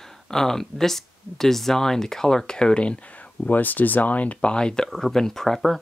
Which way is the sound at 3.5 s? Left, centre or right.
Left.